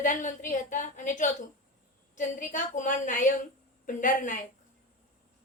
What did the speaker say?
પ્રધાનમંત્રી હતા. અને ચોથું, ચંદ્રિકા કુમાર નાયમ ભંડારનાયક.